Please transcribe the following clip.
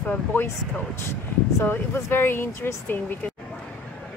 A voice coach. So it was very interesting because.